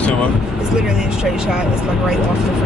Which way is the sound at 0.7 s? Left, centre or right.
Centre.